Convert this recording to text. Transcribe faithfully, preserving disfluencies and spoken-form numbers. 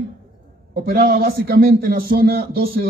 Operaba básicamente en la zona doce.